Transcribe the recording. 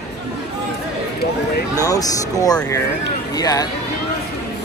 No score here yet.